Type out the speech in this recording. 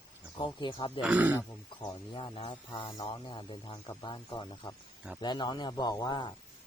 ก็โอเคครับเดี๋ยวเนี่ยผมขออนุญาตนะ พาน้องเนี่ยเดินทางกลับบ้านก่อนนะครับ ครับ และน้องเนี่ยบอกว่า